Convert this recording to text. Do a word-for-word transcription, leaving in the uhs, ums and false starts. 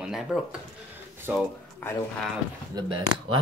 One that broke. So I don't have the best